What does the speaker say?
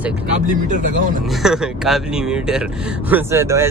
काबली metre लगाओ ना। काबली metre उसमें तो।